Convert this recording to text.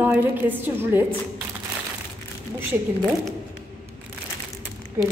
Daire kesici rulet. Bu şekilde.